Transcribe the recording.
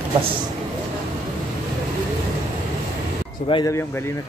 बस। So guys अभी हम गली में।